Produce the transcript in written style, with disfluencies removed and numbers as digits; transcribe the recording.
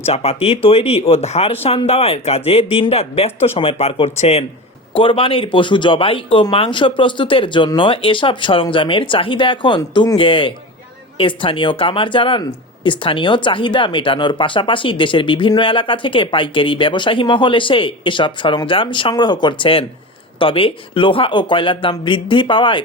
চাপাতি তৈরি ও ধার শান দেওয়ার কাজে দিনরাত ব্যস্ত সময় পার করছেন। কোরবানির পশু জবাই ও মাংস প্রস্তুতের জন্য এসব সরঞ্জামের চাহিদা এখন তুঙ্গে। স্থানীয় কামার জানান, স্থানীয় চাহিদা মেটানোর পাশাপাশি দেশের বিভিন্ন এলাকা থেকে পাইকারি ব্যবসায়ী মহল এসে এসব সরঞ্জাম সংগ্রহ করছেন। তবে লোহা ও কয়লার দাম বৃদ্ধি পাওয়ায়।